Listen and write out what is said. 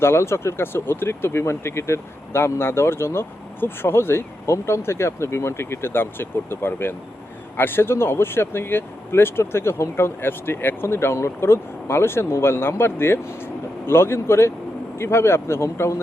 দালাল চক্রের কাছে অতিরিক্ত বিমান টিকিটের দাম না দেওয়ার জন্য খুব সহজেই হোমটাউন থেকে আপনি বিমান টিকিটের দাম চেক করতে পারবেন। আর সেজন্য অবশ্যই আপনাকে প্লে স্টোর থেকে হোমটাউন অ্যাপসটি এখনই ডাউনলোড করুন। Malaysian mobile number দিয়ে লগ ইন করে কীভাবে আপনি হোমটাউনে।